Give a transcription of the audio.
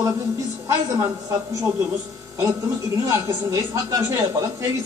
Olabilir. Biz her zaman satmış olduğumuz, tanıttığımız ürünün arkasındayız. Hatta şöyle yapalım. Sevgili